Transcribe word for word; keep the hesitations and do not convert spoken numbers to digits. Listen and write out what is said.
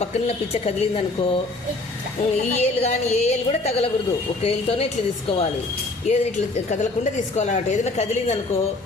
పక్కన పిచ్చ కదిలిందనుకో, ఉమ్, ఈ ఏలు కానీ ఏ ఏలు కూడా తగలకూడదు. ఒక ఏలుతోనే ఇట్లా తీసుకోవాలి. ఏది ఇట్లా కదలకుండా తీసుకోవాలన్నట్టు. ఏదైనా కదిలిందనుకో.